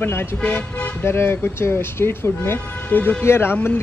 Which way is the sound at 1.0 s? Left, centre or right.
Left.